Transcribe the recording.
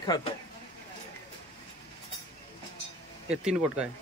दिखाता हूँ। ये तीन बोट का है।